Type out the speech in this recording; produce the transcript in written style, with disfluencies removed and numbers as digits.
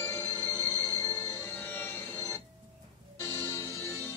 (no speech)